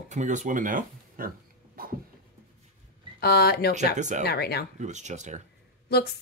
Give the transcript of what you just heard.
Can we go swimming now? Here. No, check this out. Not right now. Look at this chest hair. Looks.